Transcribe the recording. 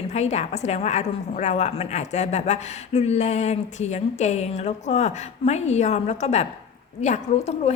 ไพ่ดาบก็แสดงว่าอารมณ์ของเราอ่ะมันอาจจะแบบว่ารุนแรงเถียงเก่งแล้วก็ไม่ยอมแล้วก็แบบอยากรู้ต้องรู้